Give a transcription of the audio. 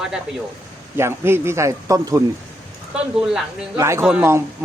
ว่าได้ประโยชน์ อย่างพี่ชัยต้นทุน ต้นทุนหลังหนึ่งก็ หลายคนมอง